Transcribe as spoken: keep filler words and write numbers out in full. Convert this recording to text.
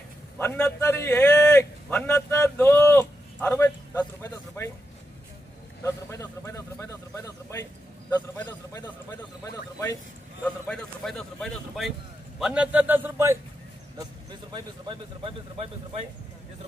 उनहत्तर एक, उनहत्तर दो, अरवै, दस रुपए, दस रुपए, दस रुपए, दस रुपए, दस रुपए, दस रुपए, दस रुपए, दस रुपए, दस रुपए, दस रुपए, दस रुपए, दस रुपए, दस रुपए, दस रुपए, दस रुपए, दस रुपए, उनहत्तर दस रुपए, दस, बीस रुपए, बीस रुपए, बीस रुपए, बीस रुपए, बीस रुपए, तीस।